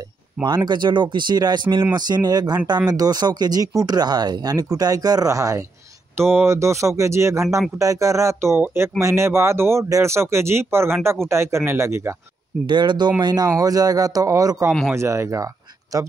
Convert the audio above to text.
मान के चलो किसी rice mill machine एक घंटा में 200 केजी कूट रहा है, यानी कुटाई कर रहा है, तो 200 केजी एक घंटा में कुटाई कर रहा है, तो एक महीने बाद वो 150 केजी पर घंटा कुटाई करने लगेगा। 1.5-2 महीना हो जाएगा तो और कम हो जाएगा। तब।